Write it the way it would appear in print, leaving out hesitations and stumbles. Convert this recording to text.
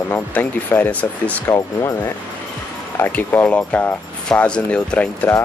Não tem diferença física alguma, né? Aqui coloca a fase neutra entrar.